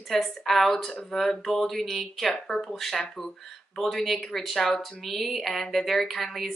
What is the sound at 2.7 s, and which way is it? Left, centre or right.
Speech, centre.